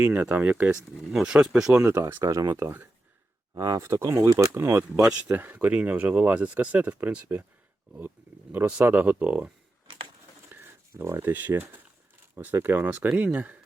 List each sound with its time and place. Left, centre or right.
0.0 s speech: right
0.9 s speech: centre
1.8 s speech: right
3.5 s speech: right
5.3 s speech: right
8.8 s speech: right
9.8 s a sound: right
10.5 s speech: right